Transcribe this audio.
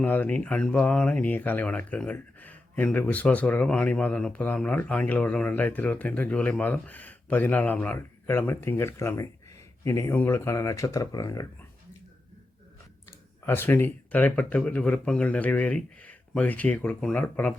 நாதனின் அன்பான இனிய காலை வணக்கங்கள். இன்று விசுவாச வருடம் ஆனி மாதம் 30ஆம் நாள், ஆங்கில வருடம் 2025 ஜூலை மாதம் 14ஆம் நாள், கிழமை திங்கட்கிழமை. இனி உங்களுக்கான நட்சத்திர பலன்கள். அஸ்வினி, தடைப்பட்ட விருப்பங்கள் நிறைவேறி மகிழ்ச்சியை கொடுக்கும் நாள். பண